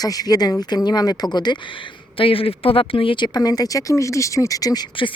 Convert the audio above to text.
Coś w jeden weekend nie mamy pogody, to jeżeli powapnujecie, pamiętajcie, jakimiś liśćmi czy czymś.